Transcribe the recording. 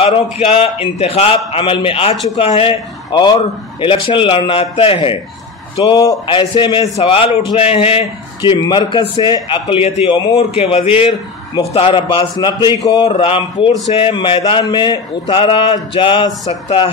का इंतखाब अमल में आ चुका है और इलेक्शन लड़ना तय है। तो ऐसे में सवाल उठ रहे हैं कि मरकज़ से अक़लियती उमूर के वज़ीर मुख्तार अब्बास नकवी को रामपुर से मैदान में उतारा जा सकता।